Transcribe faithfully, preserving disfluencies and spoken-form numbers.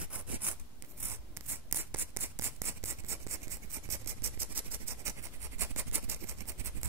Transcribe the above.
(no speech)